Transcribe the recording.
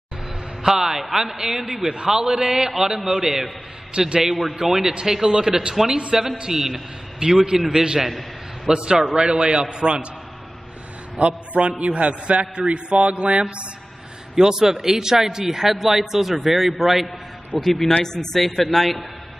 Hi, I'm Andy with Holiday Automotive. Today we're going to take a look at a 2017 Buick Envision. Let's start right away up front. Up front you have factory fog lamps. You also have HID headlights. Those are very bright. Will keep you nice and safe at night.